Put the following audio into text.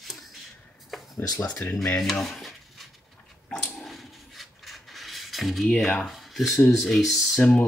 I just left it in manual. And yeah, this is a similar.